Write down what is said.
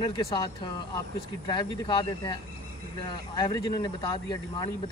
के साथ आपको इसकी ड्राइव भी दिखा देते हैं। एवरेज इन्होंने बता दिया, डिमांड भी बता।